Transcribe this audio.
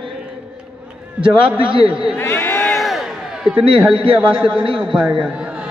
जवाब दीजिए। इतनी हल्की आवाज से तो नहीं हो पाएगा।